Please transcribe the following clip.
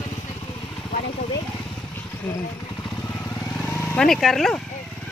Wala tubig. Mani Carlo.